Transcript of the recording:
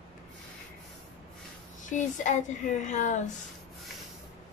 She's at her house.